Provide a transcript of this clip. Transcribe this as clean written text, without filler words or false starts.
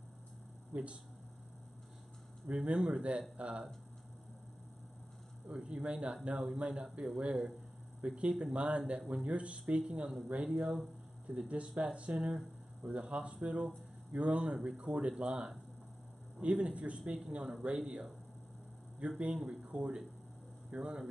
Which, remember that, or you may not know, you may not be aware, but keep in mind that when you're speaking on the radio to the dispatch center or the hospital, you're on a recorded line. Even if you're speaking on a radio, you're being recorded. You're on a